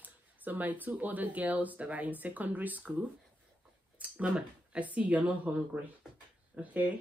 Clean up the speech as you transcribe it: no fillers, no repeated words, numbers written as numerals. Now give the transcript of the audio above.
So my two other girls that are in secondary school, Mama, I see you're not hungry, okay?